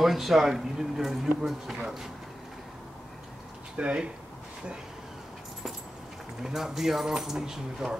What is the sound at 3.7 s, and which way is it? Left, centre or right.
Speech, centre.